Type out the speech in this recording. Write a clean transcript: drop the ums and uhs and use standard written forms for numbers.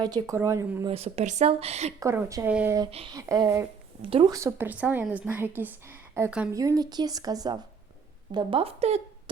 Королем Суперсел. Коротше, друг Суперсел, я не знаю, якийсь ком'юніті сказав: добавте.